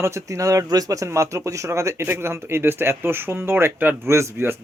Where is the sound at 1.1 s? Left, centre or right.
Right.